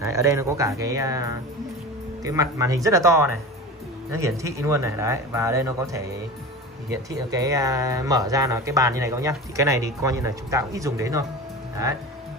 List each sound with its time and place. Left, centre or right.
0.1 s speech: centre